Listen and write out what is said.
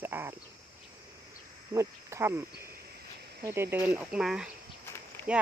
สะอาด มืดค่ำ ค่อยได้เดินออกมา